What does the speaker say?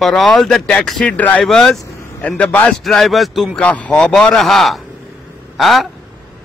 For all the taxi drivers and the bus drivers, तुमकां खबर आहा. हा.